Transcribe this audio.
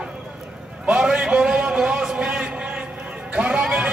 Барои боло бо аспи.